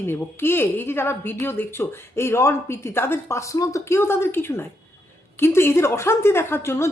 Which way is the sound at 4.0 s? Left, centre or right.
Left.